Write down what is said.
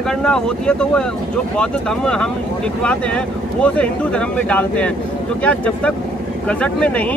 गणना होती है तो वो जो बौद्ध धर्म हम लिखवाते हैं वो उसे हिंदू धर्म में डालते हैं। तो क्या जब तक गजट में नहीं